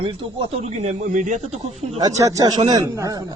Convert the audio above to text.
আমি তো কত রুগী নেই, মিডিয়াতে তো খুব সুন্দর। আচ্ছা আচ্ছা, শোনেন।